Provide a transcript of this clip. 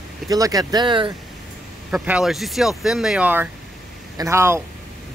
If you look at their propellers, you see how thin they are and how